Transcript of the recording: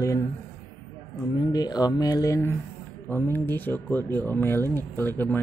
Omeng diomelin, Omeng disuku diomelin.